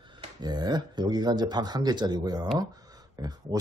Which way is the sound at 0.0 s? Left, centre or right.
Centre.